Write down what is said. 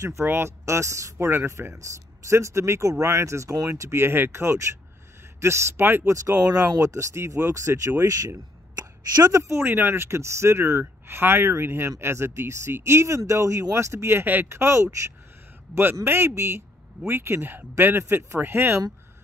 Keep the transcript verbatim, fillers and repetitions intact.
For all us forty-niner fans, since DeMeco Ryans is going to be a head coach, despite what's going on with the Steve Wilks situation, should the forty-niners consider hiring him as a D C, even though he wants to be a head coach, but maybe we can benefit for him